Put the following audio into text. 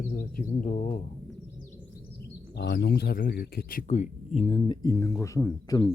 그래서 지금도 농사를 이렇게 짓고 있는 곳은 좀.